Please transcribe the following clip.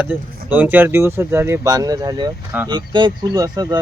2-4 दिवसच झाले बांधणं झालं, एकही फुल असं.